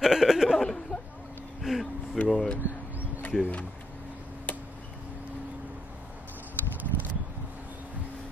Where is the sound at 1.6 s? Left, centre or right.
Centre.